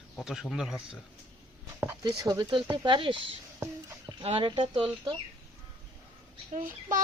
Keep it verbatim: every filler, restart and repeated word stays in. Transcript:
কত সুন্দর হচ্ছে। তুই ছবি তুলতে পারিস? আমার একটা তোল তো।